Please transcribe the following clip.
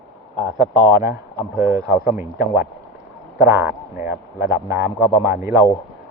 สตอนะอำเภอเขาสมิงจังหวัด ตราดนะครับระดับน้ำก็ประมาณนี้เรา